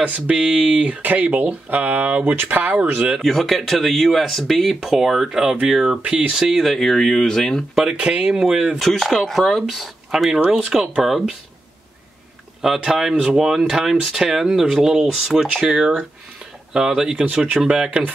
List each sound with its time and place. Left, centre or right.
0.4 s speech: centre
0.7 s speech: right
3.2 s speech: centre
6.3 s speech: centre
7.9 s speech: centre
8.8 s speech: centre
10.1 s speech: centre
12.6 s speech: centre